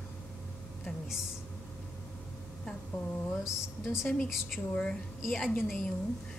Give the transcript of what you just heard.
Tamis. Tapos, dun sa mixture, i-add nyo na yung